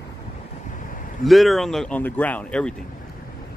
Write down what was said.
Litter on the ground, everything.